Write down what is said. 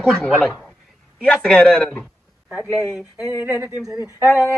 Kojugu walayi. I y'a sɛgɛn yɛrɛ yɛrɛ de. Ne denmisɛnnin.